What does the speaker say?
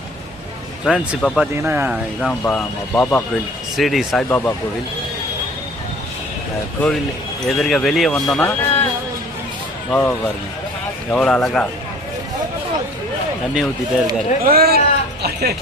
Friends, இப்போ பார்த்தீங்கன்னா இதான் பாபா கோவில், ஷிரடி சாய்பாபா கோவில். கோவில் எதிர்க்க வெளியே வந்தோன்னா பாபா பாருங்க எவ்வளோ அழகா தண்ணி ஊற்றிட்டே இருக்காரு.